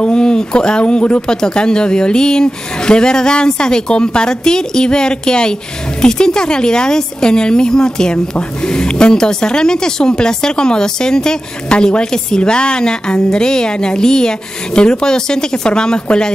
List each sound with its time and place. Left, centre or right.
0.0 s speech: centre